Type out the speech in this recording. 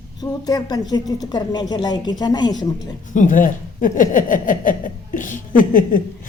तू त्या पंचायतीत करण्याच्या लायकीचा नाहीस म्हटलं. बर.